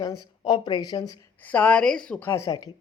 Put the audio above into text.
Operations सारे सुखासाठी.